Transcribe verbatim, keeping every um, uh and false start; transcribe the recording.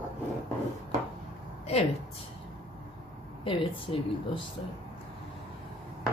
Evet. Evet sevgili dostlarım.